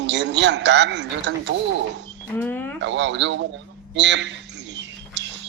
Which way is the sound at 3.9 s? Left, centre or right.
Right.